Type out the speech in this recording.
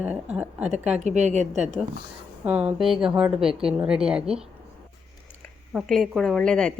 ಅದಕ್ಕಾಗಿ ಬೇಗ ಎದ್ದದ್ದು. ಬೇಗ ಹೊರಡಬೇಕು ಇನ್ನು ರೆಡಿಯಾಗಿ. ಮಕ್ಕಳಿಗೆ ಕೂಡ ಒಳ್ಳೆಯದಾಯ್ತು.